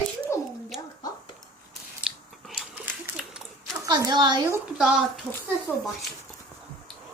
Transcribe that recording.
신거 먹는데 아까? 아까 내가 이것보다 더 세서 맛있어.